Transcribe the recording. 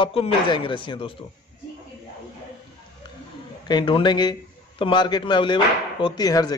आपको मिल जाएंगी रस्सियाँ दोस्तों, कहीं ढूंढेंगे तो मार्केट में अवेलेबल होती है हर जगह।